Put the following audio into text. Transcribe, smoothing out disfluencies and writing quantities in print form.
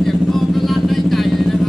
สียงท่อก็ลั่นได้ใจเลยนะครับ